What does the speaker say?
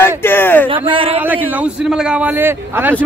వాళ్ళకి లవ్ సినిమాలు కావాలి, అలాంటి.